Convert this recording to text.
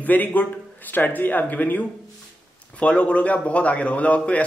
Very good strategy I have given you, follow करोगे आप बहुत आगे रहोगे। मतलब आपको।